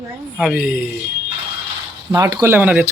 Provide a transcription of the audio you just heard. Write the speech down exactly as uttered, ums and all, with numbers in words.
అవి నాటుకోళ్ళు ఏమైనా తెచ్చు.